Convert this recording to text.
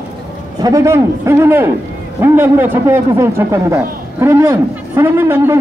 4대강 복원을 공약으로 채택할 것을 촉구합니다. 그러면 선언문 낭독.